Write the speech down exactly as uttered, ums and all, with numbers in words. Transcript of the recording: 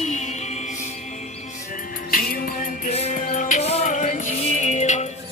Be my girl, O M G.